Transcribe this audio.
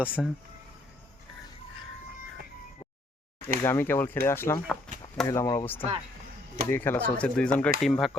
আছে। এই যে আমি কেবল খেলে আসলাম, এই হলো আমার অবস্থা। এদিকে খেলা চলছে, দুইজন করে টিম ভাগ।